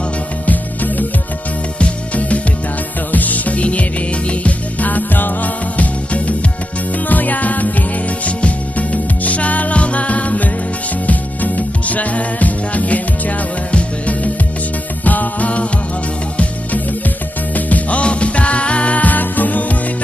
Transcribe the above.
Pyta ktoś i nie wie nikt, a to moja pieśń, szalona myśl, że ptakiem chciałem być. O ptaku mój.